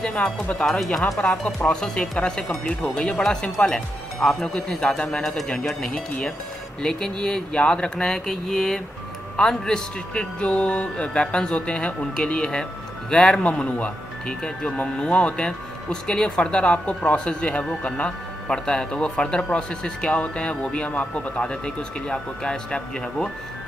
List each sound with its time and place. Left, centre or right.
0.0 s speech: centre
0.7 s speech: centre
1.3 s speech: centre
5.2 s speech: centre
13.4 s speech: left